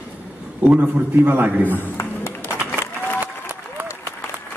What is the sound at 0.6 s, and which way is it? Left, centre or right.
A man's voice, right.